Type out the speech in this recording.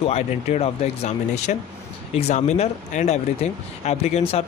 To identity of the examiner and everything. Applicants are